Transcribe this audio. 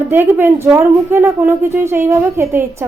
দেখবেন জ্বর মুখে না কোনো কিছুই সেইভাবে খেতে ইচ্ছা।